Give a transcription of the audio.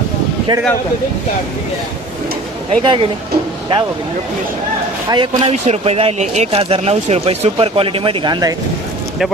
खेडगाव का? हे काय गेले? काय हो गेले? हा 1900 रुपये जायले, 1900 रुपये. सुपर क्वालिटीमध्ये कांदा आहे.